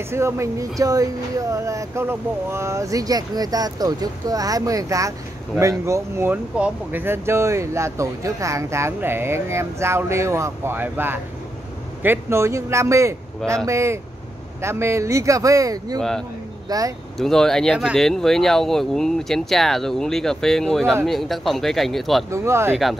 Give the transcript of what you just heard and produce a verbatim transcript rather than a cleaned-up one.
Xưa mình đi chơi là câu lạc bộ Di Trạch, người ta tổ chức hai mươi hàng tháng. Vâng. Mình cũng muốn có một cái sân chơi là tổ chức hàng tháng để anh em giao lưu, học hỏi và kết nối những đam mê, Vâng. đam mê, đam mê ly cà phê như Vâng. đấy. Đúng rồi, anh em chỉ đến với nhau ngồi uống chén trà rồi uống ly cà phê, ngồi ngắm những tác phẩm cây cảnh nghệ thuật. Đúng rồi. Thì cảm